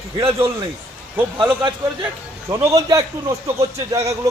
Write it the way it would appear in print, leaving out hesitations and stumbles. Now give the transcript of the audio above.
ঘেরা জল নেই। খুব ভালো কাজ করেছে। জনগণ যা একটু নষ্ট করছে জায়গাগুলো।